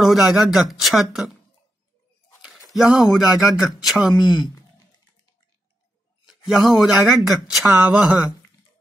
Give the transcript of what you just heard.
हो जाएगा गच्छत, यहां हो जाएगा गच्छामि, यहां हो जाएगा गच्छावह।